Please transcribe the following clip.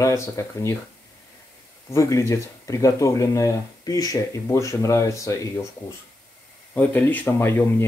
Нравится, как в них выглядит приготовленная пища, и больше нравится ее вкус. Но это лично мое мнение.